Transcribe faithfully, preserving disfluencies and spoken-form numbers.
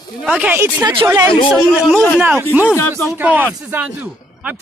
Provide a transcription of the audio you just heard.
Okay, it's not your land, so move now. Move.